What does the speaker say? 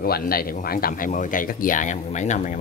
Cái hoành đây thì cũng khoảng tầm 20, cây rất già nha, mười mấy năm nha.